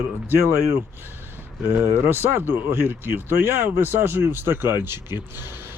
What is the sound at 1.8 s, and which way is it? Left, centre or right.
Speech, right.